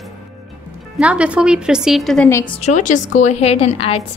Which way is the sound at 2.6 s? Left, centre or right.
Left.